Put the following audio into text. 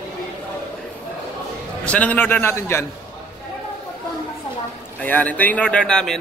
Saan ang in-order natin dyan? Ayan, ito yung in-order namin.